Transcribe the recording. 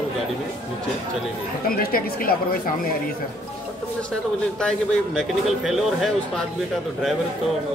गाड़ी में नीचे चले गई। प्रथम दृष्टया किसकी लापरवाही सामने आ रही है सर? प्रथम दृष्टया तो मुझे लगता है कि भाई मैकेनिकल फेलियर है उस आदमी का, तो ड्राइवर तो।